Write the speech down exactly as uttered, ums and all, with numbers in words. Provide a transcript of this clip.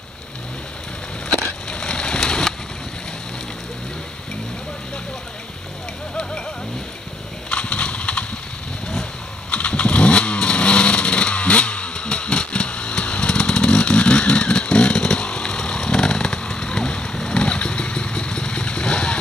(no speech)